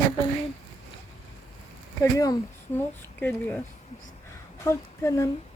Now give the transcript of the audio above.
Beni görüyor musunuz? Görüyorsunuz. Hadi gidelim.